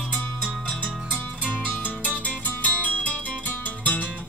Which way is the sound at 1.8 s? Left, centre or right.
Left.